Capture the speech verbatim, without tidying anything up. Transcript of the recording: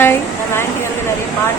நம்ம ஆண்டி வந்து நிறைய பாட்டு.